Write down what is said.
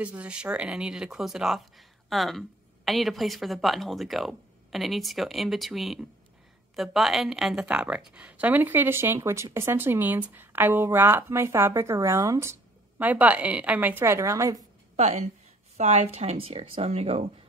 This was a shirt and I needed to close it off. I need a place for the buttonhole to go, and it needs to go in between the button and the fabric. So I'm going to create a shank, which essentially means I will wrap my fabric around my button, my thread around my button 5 times here. So I'm going to go